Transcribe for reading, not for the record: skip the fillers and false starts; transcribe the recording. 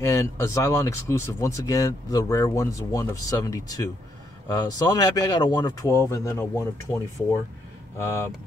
And a Zylon exclusive. Once again, the rare one's 1 of 72. So I'm happy I got a 1 of 12 and then a 1 of 24.